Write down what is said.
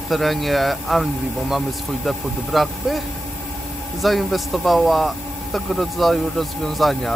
Terenie Anglii, bo mamy swój depot w Rugby, zainwestowała w tego rodzaju rozwiązania.